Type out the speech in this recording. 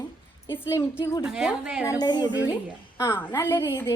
ഈ slim tea കുടിക്കുക നല്ല രീതിയിൽ. നല്ല രീതിയിൽ.